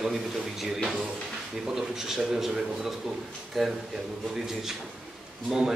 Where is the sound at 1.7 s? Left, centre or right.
Centre.